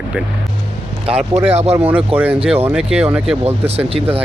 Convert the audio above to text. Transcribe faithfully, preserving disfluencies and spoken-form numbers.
রাখবেন। তারপরে আবার মনে করেন যে অনেকে অনেকে বলতেছেন, চিন্তা।